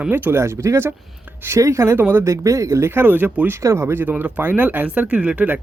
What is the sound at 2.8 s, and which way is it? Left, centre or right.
Speech, right.